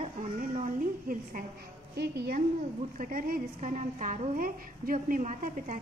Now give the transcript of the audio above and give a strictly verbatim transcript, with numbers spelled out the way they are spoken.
On a lonely hillside. एक young wood cutter है जिसका नाम तारो है, जो अपने माता पिता।